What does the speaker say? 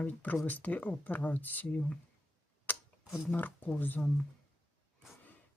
Навіть провести операцію під наркозом.